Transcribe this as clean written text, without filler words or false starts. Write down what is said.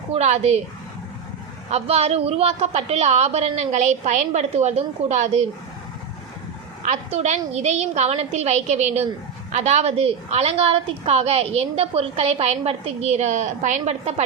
கூடாது. அவ்வாறு உருவாக்கப்பட்டுள்ள ஆபரணங்களை பயன்படுத்துவதும் கூடாது. அத்துடன் இதையும் கவனத்தில் வைக்க வேண்டும். அதாவது அலங்காரத்திற்காக எந்த பொருட்களை பயன்படுத்தப்படுகின்றன.